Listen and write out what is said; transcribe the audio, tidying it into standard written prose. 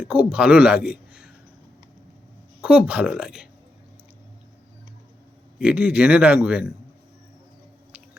খুব ভালো লাগে, খুব ভালো লাগে। এটি জেনে রাখবেন।